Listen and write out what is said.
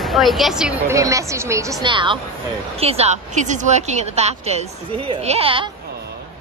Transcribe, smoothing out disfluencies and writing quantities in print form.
Oi, guess who messaged me just now? Hey. Kizza. Kizza's working at the BAFTAs. Is he here? Yeah. Aww.